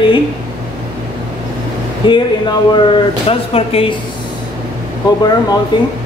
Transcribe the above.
Here in our transfer case cover mounting.